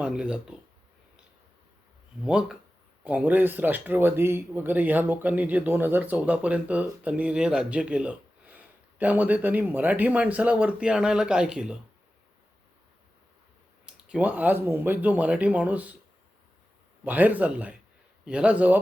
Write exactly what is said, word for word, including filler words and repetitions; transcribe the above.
मानले जातो. मग काँग्रेस, राष्ट्रवादी वगैरे ह्या लोकांनी जे दोन हजार चौदापर्यंत त्यांनी जे राज्य केलं, त्यामध्ये त्यांनी मराठी माणसाला वरती आणायला काय केलं? किंवा आज मुंबईत जो मराठी माणूस बाहेर चालला आहे, ह्याला जबाब.